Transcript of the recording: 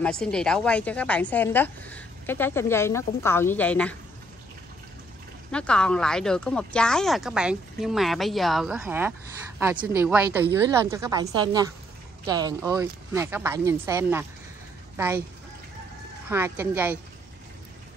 Mà Cindy đã quay cho các bạn xem đó, cái trái chanh dây nó cũng còn như vậy nè, nó còn lại được có một trái à các bạn. Nhưng mà bây giờ có thể Cindy quay từ dưới lên cho các bạn xem nha. Chàng ơi, nè các bạn nhìn xem nè, đây hoa chanh dây.